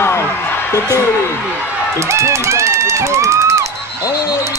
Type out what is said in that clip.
The 30, the 25, the 20. Oh,